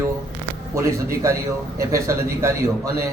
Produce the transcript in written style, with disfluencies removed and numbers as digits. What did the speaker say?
police અધિકારીઓ, FSL અધિકારીઓ અને